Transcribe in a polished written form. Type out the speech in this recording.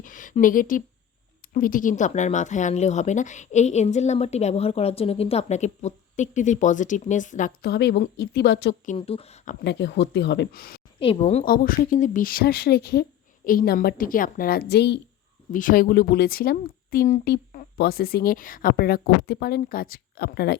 Negativity কিন্তু আপনার মাথায় আনলেও হবে না। এই এঞ্জেল নাম্বারটি ব্যবহার করার জন্য কিন্তু আপনাকে প্রত্যেকটিতেই পজিটিভনেস রাখতে হবে এবং ইতিবাচক কিন্তু আপনাকে হতে হবে এবং অবশ্যই কিন্তু বিশ্বাস রেখে এই নাম্বারটিকে আপনারা যেই বিষয়গুলো বলেছিলাম তিনটি প্রসেসিংয়ে আপনারা করতে পারেন কাজ আপনারা।